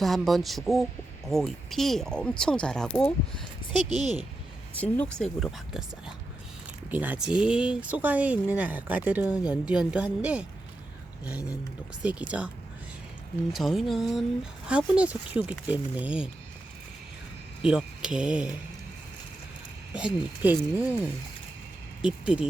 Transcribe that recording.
한번 주고 잎이 엄청 자라고 색이 진녹색으로 바뀌었어요. 여긴 아직 소가에 있는 아가들은 연두연두한데 얘는 녹색이죠. 저희는 화분에서 키우기 때문에 이렇게 맨 잎에 있는 잎들이.